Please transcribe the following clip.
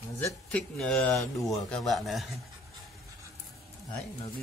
Nó rất thích đùa các bạn ạ. Đấy, nó cứ.